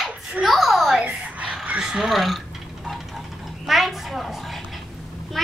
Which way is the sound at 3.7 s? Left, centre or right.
Centre.